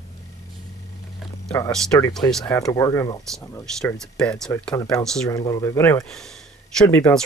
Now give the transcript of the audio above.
sturdy place I have to work on. Well, it's not really sturdy, it's a bed, so it kind of bounces around a little bit. But anyway, shouldn't be bounced.